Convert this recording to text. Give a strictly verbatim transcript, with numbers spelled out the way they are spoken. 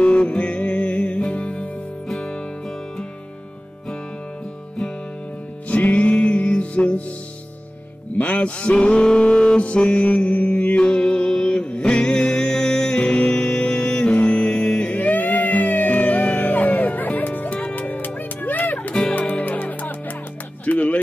hand. Jesus, my soul's in your hand. To the